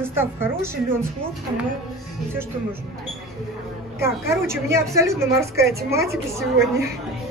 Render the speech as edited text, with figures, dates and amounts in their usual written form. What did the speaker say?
Состав хороший, лен с хлопком, ну, все, что нужно. Так, короче, у меня абсолютно морская тематика сегодня.